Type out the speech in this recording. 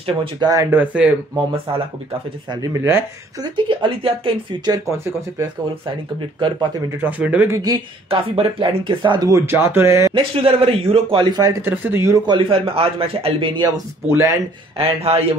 System हो चुका है एंड वैसे मोहम्मद सालाह को भी काफी अच्छी सैलरी मिल रहा है। तो देखते हैं कि अल इत्तिहाद का इन फ्यूचर कौन से कौन से प्लेयर्स का वो लोग साइनिंग कंप्लीट कर पाते हैं winter transfer window में, क्योंकि काफी बड़े प्लानिंग के साथ वो जा तो रहे हैं। नेक्स्ट उधर हमारे यूरो क्वालिफायर की तरफ से, तो यूरो क्वालिफायर में आज मैच है Albania versus Poland and हाँ ये।